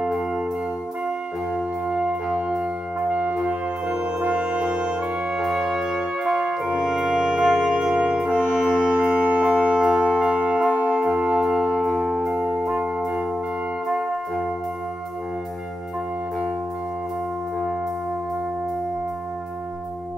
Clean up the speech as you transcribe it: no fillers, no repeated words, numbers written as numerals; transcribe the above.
(no speech)